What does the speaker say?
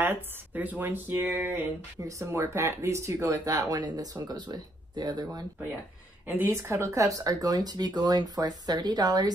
There's one here, and here's some more pants. These two go with that one, and this one goes with the other one. But yeah. And these Cuddle Cups are going to be going for $30.